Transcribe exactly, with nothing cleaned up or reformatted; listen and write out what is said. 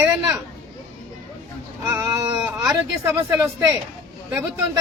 ఏదన్నా ఆ, ఆరోగ్య సమస్యలు వస్తే ప్రభుత్వం.